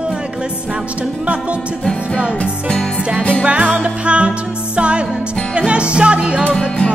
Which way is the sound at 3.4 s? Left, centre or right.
Right.